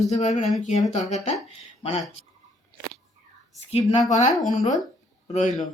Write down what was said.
বুঝতে পারবেন আমি কীভাবে তড়কাটা বানাচ্ছি। স্কিপ না করার অনুরোধ রইল।